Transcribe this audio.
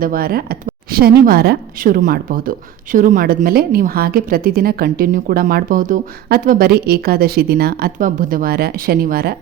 ಬುಧವಾರ ಅಥವಾ ಶನಿವಾರ ಶುರು ಮಾಡಬಹುದು. ಶುರು ಮಾಡಿದ್ಮೇಲೆ ನೀವು ಹಾಗೆ ಪ್ರತಿದಿನ ಕಂಟಿನ್ಯೂ ಕೂಡ ಮಾಡಬಹುದು, ಅಥವಾ ಬರೀ ಏಕಾದಶಿ ದಿನ ಅಥವಾ ಬುಧವಾರ, ಶನಿವಾರ.